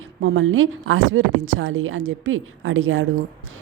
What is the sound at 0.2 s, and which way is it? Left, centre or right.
Speech, right.